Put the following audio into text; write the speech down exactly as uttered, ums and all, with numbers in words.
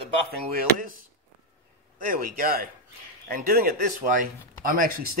The buffing wheel is. There we go. And doing it this way, I'm actually